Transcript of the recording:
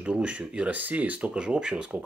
Русью и Россией столько же общего, сколько